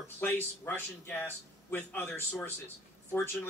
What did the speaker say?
Replace Russian gas with other sources. Fortunately,